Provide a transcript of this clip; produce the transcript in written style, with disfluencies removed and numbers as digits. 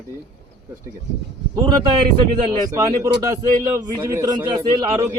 कष्ट घेतले. पूर्ण तयारी सगळी झाली आहे. पाणी पुरवठा असेल, वीज वितरणचं असेल, आरोग्य.